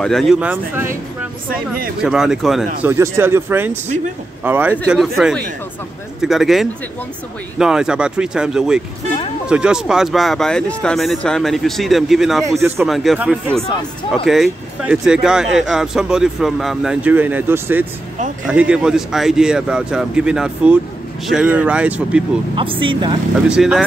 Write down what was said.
And you, ma'am? Same, round the corner. Same here. It's around the corner. So just tell your friends. We will. All right. Tell your friends. Is it once a week or something? Take that again. Is it once a week? No, it's about 3 times a week. Wow. So just pass by about any time, anytime, and if you see them giving out food, just come and get free food. Okay? It's a guy, somebody from Nigeria in Edo State. Okay. He gave us this idea about giving out food, sharing rice for people. I've seen that. Have you seen that?